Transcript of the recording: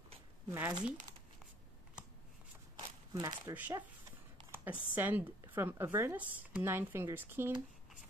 Mazzy, Master Chef, Ascend from Avernus, Nine Fingers Keen,